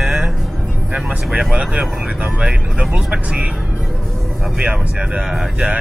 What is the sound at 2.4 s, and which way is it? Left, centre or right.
Speech, centre.